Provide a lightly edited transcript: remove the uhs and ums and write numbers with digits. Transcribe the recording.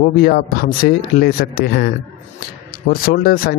वो भी आप हमसे ले सकते हैं। और शोल्डर।